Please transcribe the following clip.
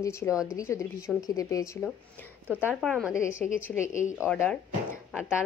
ছিল অদ্রিজ, ওদের ভীষণ খিদে পেয়েছিল। তো তারপর আমাদের এসে গেছিলো এই অর্ডার। আর তার